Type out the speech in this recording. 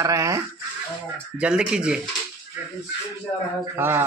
रहे हैं, जल्दी कीजिए। हाँ।